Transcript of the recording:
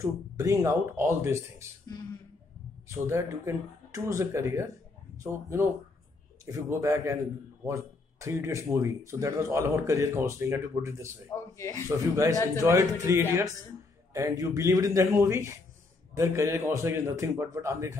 To bring out all these things so that you can choose a career. So, if you go back and watch Three Idiots movie, so that was all about career counseling, let me put it this way. Okay. So if you guys enjoyed Three Idiots and you believed in that movie, then career counseling is nothing but what Aamir Khan.